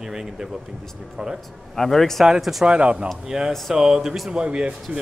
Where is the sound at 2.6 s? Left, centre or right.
Right; by 4.3 s centre.